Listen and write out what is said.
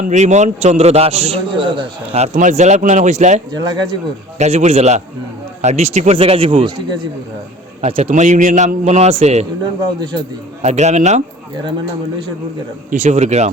রিমন চন্দ্র দাস। আর তোমার জেলা কোন হয়েছিল? জেলা গাজীপুর। গাজীপুর জেলা। আর ডিস্ট্রিক্ট পড়ছে গাজীপুর। ডিস্ট্রিক্ট গাজীপুর, হ্যাঁ। আচ্ছা, তোমার ইউনিয়ন নাম মনে আছে? ইউনিয়ন বাউদেশাদি। আর গ্রামের নাম? গ্রামের নাম হলো ঈশ্বরপুর গ্রাম। ঈশ্বরপুর গ্রাম।